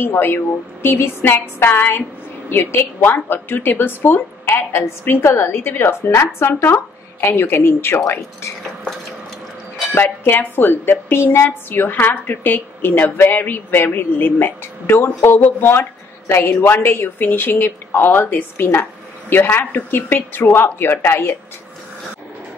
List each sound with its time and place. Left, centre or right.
0.0 s a woman's voice: left
9.9 s a woman's voice: left